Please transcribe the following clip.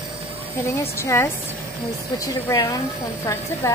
Hitting his chest, we switch it around from front to back.